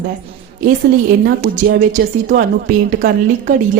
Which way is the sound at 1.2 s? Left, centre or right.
Right.